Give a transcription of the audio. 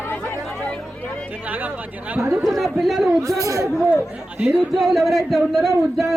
చదువుకున్న పిల్లలు ఉద్యోగాలకు, నిరుద్యోగులు ఎవరైతే ఉన్నారో ఉద్యోగాలు.